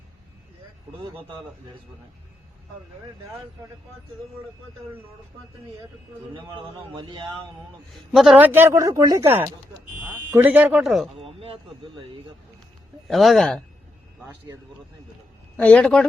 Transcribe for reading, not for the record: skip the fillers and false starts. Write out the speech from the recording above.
ಕುಡಿದು ಗೊತ್ತಾಗಲ್ಲ ladies ಬರ್ನ. Dance ಹೊಡ್ಕೋತ ಇದು ಮಾಡ್ಕೋತ ಅವ್ರಿಗೆ ನೋಡ್ಕೋತ ನೀ ಏಟು ಕುಡ್ದು. ಪುಣ್ಯ ಮಾಡೋದನ ಮಲಿಯ ಅವನು. ಮತ್ತೆ ರೊಕ್ಕ ಯಾರು ಕೊಟ್ರು ಕುಡ್ಲಿಕ್ಕ? ಕುಡ್ಲಿಕ್ಕೆ ಯಾರು ಕೊಟ್ರು? ಅದು ಒಮ್ಮೆ ಆತದ ಬಿಲ್ಲ ಈಗ. ಯಾವಾಗ? ಲಾಸ್ಟ್ಗೆ ಎದ್ದು ಬರುತ್ತೆ ಬಿಲ್ಲ. ಏಟ್ ಕೊಟ್ರು?